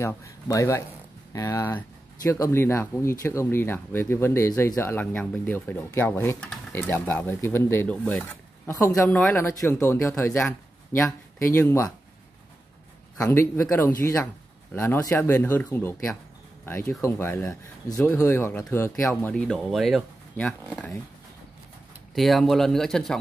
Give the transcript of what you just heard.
Bởi vậy chiếc âm ly nào cũng như chiếc âm ly nào, về cái vấn đề dây dợ lằng nhằng mình đều phải đổ keo vào hết để đảm bảo về cái vấn đề độ bền. Nó không dám nói là nó trường tồn theo thời gian nha, thế nhưng mà khẳng định với các đồng chí rằng là nó sẽ bền hơn không đổ keo. Đấy, chứ không phải là dỗi hơi hoặc là thừa keo mà đi đổ vào đấy đâu nha. Đấy. Thì một lần nữa trân trọng.